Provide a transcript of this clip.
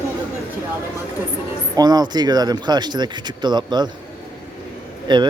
Dolabı kiralamaktasınız. 16'yı görelim. Kaç lira küçük dolaplar? Evet.